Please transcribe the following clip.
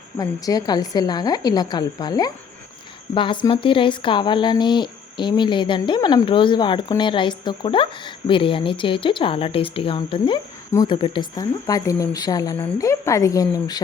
మంచిగా కలిసేలాగా ఇలా కలపాలి. బాస్మతి రైస్ కావాలని ఏమీ లేదండి, మనం రోజు వాడుకునే రైస్తో కూడా బిర్యానీ చేయొచ్చు, చాలా టేస్టీగా ఉంటుంది. మూత పెట్టేస్తాను. 10 నిమిషాల నుండి 15 నిమిషాలు.